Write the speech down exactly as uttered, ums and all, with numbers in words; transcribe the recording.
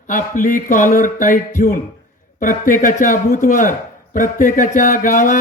आपली collar tight ठेवून प्रत्येकाच्या बूथवर, प्रत्येकाच्या गावात.